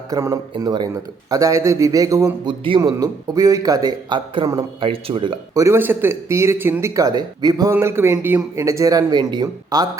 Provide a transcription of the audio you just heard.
ആക്രമണം എന്ന് പറയുന്നത്. അതായത് വിവേകവും ബുദ്ധിയുമൊന്നും ഉപയോഗിക്കാതെ ആക്രമണം അഴിച്ചുവിടുക. ഒരു വശത്ത് തീരെ ചിന്തിക്കാതെ വിഭവങ്ങൾക്ക് വേണ്ടിയും ഇണചേരാൻ വേണ്ടിയും.